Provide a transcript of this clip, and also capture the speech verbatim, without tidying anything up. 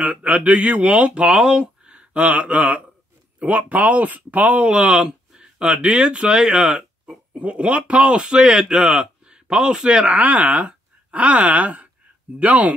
Uh, uh, do you want Paul? Uh, uh, what Paul, Paul uh, uh, did say, uh, what Paul said, uh, Paul said, I, I don't.